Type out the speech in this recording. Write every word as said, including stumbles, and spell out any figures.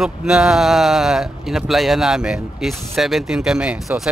Group na in-applyan namin is seventeen kami. So